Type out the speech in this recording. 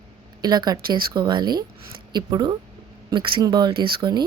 ఇలా కట్ చేసుకోవాలి. ఇప్పుడు మిక్సింగ్ బౌల్ తీసుకొని.